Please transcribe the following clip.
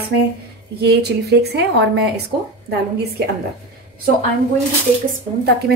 इसमें ये chilli flakes हैं और मैं इसको डालूंगी इसके अंदर। So I am going to take a spoon ताकि मैं।